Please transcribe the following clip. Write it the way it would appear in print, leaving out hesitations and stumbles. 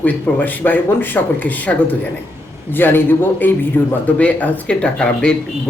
Kuwait প্রবাসী ভাই বোন সকলকে স্বাগত জানাই। জানিয়ে দেব এই ভিডিওর মাধ্যমে আজকে টাকার আপডেট।